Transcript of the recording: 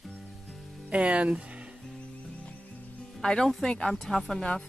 And I don't think I'm tough enough.